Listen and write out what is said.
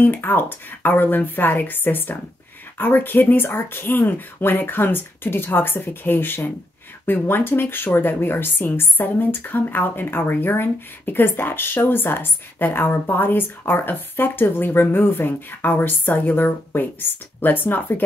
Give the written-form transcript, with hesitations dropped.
Out our lymphatic system. Our kidneys are king when it comes to detoxification. We want to make sure that we are seeing sediment come out in our urine because that shows us that our bodies are effectively removing our cellular waste. Let's not forget